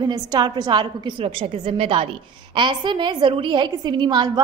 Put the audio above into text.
विभिन्न स्टार प्रचारकों की सुरक्षा की जिम्मेदारी। ऐसे में जरूरी है कि सिवनी मालवा।